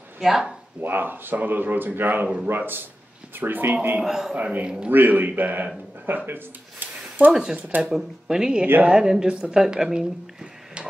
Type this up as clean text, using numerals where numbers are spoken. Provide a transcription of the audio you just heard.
Yeah. Wow, some of those roads in Garland were ruts 3 feet deep. I mean, really bad. Well, it's just the type of winter you had and just the type, I mean.